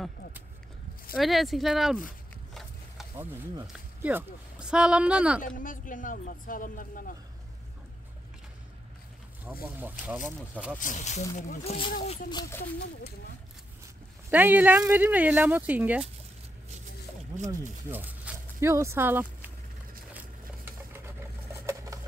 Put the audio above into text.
Öyle ezikleri alma. Almıyor değil mi? Yok. Sağlamdan al. Eziklerini meziklerini alma. Sağlamlarından al. Ha bak bak sağlam mı sakat mı? Kocaman yere koysam da ne olur kocaman? Ben yeleğimi vereyim de yeleğimi otu yenge. Bundan iyisi yok. Yok, o sağlam.